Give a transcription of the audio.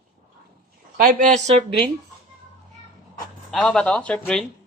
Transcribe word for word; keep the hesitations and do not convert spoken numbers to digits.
five S Surf Green. Tama ba to? Surf Green?